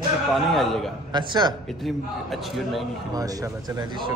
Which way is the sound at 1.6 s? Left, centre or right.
Centre.